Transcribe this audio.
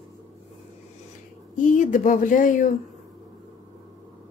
И добавляю